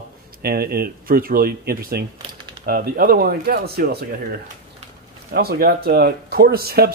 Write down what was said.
And it fruits really interesting. The other one I got, let's see what else I got here. I also got Cordyceps